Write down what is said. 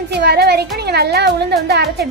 வர வரைக்கும் நீங்கள் நல்லா உளுந்தை வந்து அரைச்சி.